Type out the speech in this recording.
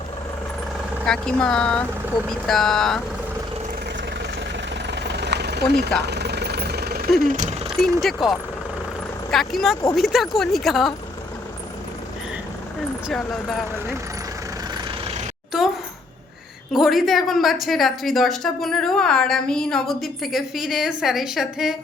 কাকিমা, কবিতা, কণিকা, তিনটে ক, কাকিমা, কবিতা, কণিকা। চলো তাহলে। তো ঘড়িতে এখন বাজছে রাত্রি 10টা 15, আর আমি নবদ্বীপ থেকে ফিরে স্যারের সাথে।